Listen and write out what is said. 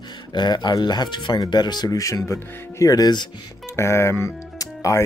I'll have to find a better solution, but here it is. I